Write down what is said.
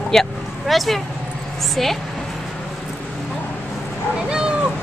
Yep. Rosemary, sit. I know.